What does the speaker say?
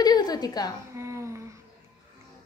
होत होती का?